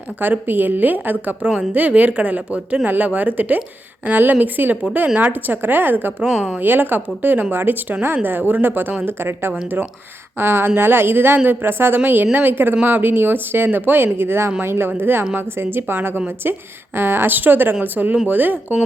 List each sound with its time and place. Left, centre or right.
0.2 s a woman's voice: right
1.9 s a woman's voice: right
5.0 s speech: right
5.3 s a woman's voice: right
6.2 s speech: right
6.6 s a woman's voice: right